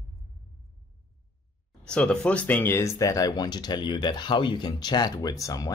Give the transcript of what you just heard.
So the first thing is that I want to tell you that how you can chat with someone.